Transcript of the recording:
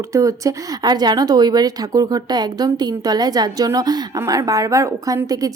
করতে হচ্ছে। আর জানো তো ওই বাড়ির ঠাকুর ঘরটা একদম তিনতলায়, যার জন্য আমার বারবার ওখান থেকে।